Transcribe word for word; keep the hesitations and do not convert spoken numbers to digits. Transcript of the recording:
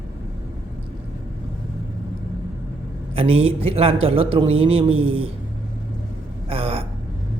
อันนี้ที่ลานจอดรถตรงนี้นี่มี อ่า